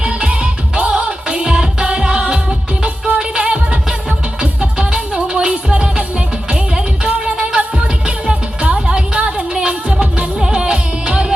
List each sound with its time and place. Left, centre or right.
0.0 s music: right